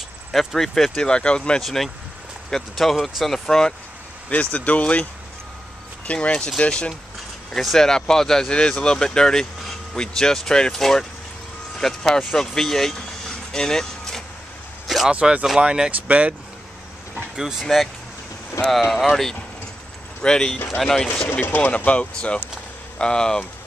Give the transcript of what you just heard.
F-350, like I was mentioning. It's got the tow hooks on the front. It is the dually King Ranch edition. Like I said, I apologize, it is a little bit dirty. We just traded for it. Got the Power Stroke V8 in it. It also has the Line-X bed, gooseneck, already ready. I know you're just gonna be pulling a boat, so.